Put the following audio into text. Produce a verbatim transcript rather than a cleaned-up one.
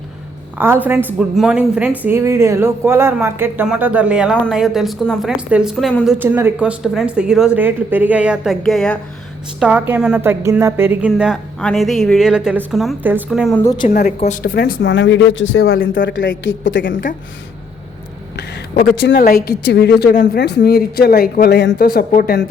All friends, good morning friends. ఈ వీడియోలో Kolar market టమాటా ధరలు ఎలా ఉన్నాయో తెలుసుకుందాం ఫ్రెండ్స్. తెలుసుకునే ముందు చిన్న రిక్వెస్ట్ ఫ్రెండ్స్, ఈరోజు రేట్లు పెరిగాయా, తగ్గాయా, స్టాక్ ఏమైనా తగ్గిందా, పెరిగిందా అనేది ఈ వీడియోలో తెలుసుకున్నాం. తెలుసుకునే ముందు చిన్న రిక్వెస్ట్ ఫ్రెండ్స్, మన వీడియో చూసే వాళ్ళు ఇంతవరకు లైక్ ఇవ్వకపోతే కనుక ఒక చిన్న లైక్ ఇచ్చి వీడియో చూడండి ఫ్రెండ్స్. మీరు ఇచ్చే లైక్ వల్ల ఎంతో సపోర్ట్, ఎంతో.